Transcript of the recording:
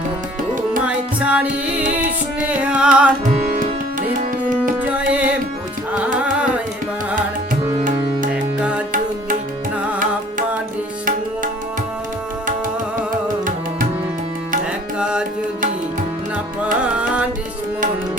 তোমায় ছাড়িস নে আর, মৃত্যুঞ্জয়ে বোঝায় এবার। একা যদি না পারিস মন, একা যদি না পারিস মন।